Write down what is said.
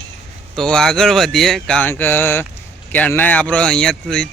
તો આગળ વધીએ, કારણ કે ક્યારના આપણે અહીંયાથી.